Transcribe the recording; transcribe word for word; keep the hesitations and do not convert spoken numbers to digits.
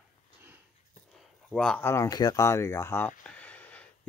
Waa calankii qaaliga ahaa.